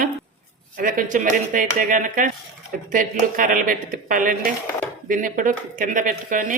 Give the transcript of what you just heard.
అదే కొంచెం మరింత అయితే కనుక తెడ్లు కర్రలు పెట్టి తిప్పాలండి. దీన్ని ఇప్పుడు కింద పెట్టుకొని.